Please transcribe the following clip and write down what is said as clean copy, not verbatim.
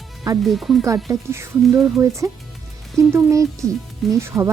আর দেখুন কার্ডটা কি সুন্দর হয়েছে। কিন্তু মেয়ে কি, মেয়ে সবাই।